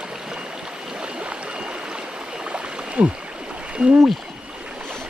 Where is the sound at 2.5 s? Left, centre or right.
Right.